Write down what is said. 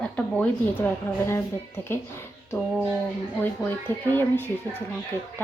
একটা বই দিয়েছে বার্গেনের থেকে, তো ওই বই থেকেই আমি শিখেছিলাম কেকটা।